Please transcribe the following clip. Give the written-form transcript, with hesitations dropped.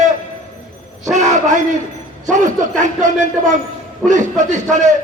সেনাবাহিনীর সমস্ত ক্যান্টনমেন্ট এবং পুলিশ প্রতিষ্ঠানে।